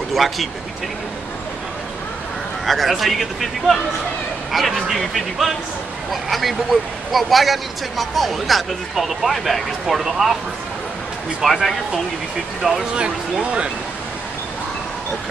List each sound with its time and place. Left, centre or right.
0.1 s speech: centre
2.6 s speech: centre
11.4 s speech: centre
12.9 s speech: centre